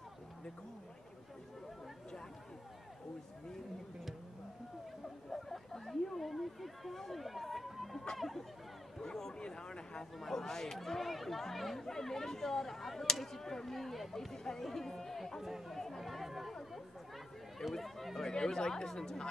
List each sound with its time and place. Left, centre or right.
5.3 s a sound: centre
8.9 s a man's voice: centre
10.3 s speech: centre
11.0 s speech: centre
13.7 s speech: centre
14.3 s speech: centre
14.6 s chatter: centre
17.6 s run: centre
18.2 s chatter: left